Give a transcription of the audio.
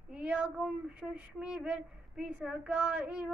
इयगुं शुष्मिभिर्विसका इव।